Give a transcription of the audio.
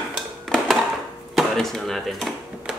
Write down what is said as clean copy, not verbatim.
Rinse lang natin.